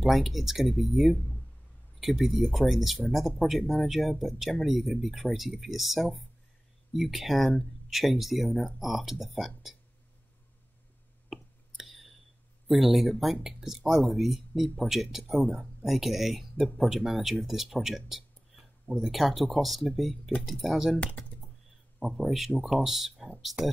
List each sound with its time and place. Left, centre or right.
0.0 s speech: centre
11.2 s a sound: centre
12.6 s speech: centre
21.0 s speech: left
22.0 s speech: centre
23.6 s speech: right